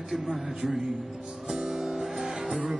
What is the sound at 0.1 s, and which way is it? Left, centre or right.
Music, centre.